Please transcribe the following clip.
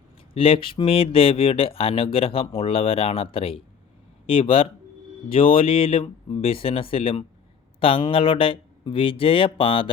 ലക്ഷ്മി ദേവിയുടെ അനുഗ്രഹം ഉള്ളവരാണത്രേ. ഇവർ ജോലിയിലും ബിസിനസ്സിലും തങ്ങളുടെ വിജയപാത.